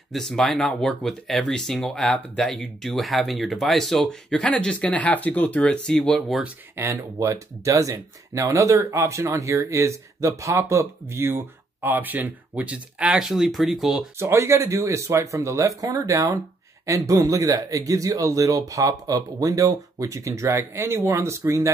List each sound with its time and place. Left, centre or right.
0.1 s speech: centre
6.8 s speech: right; by 14.0 s centre
14.1 s speech: right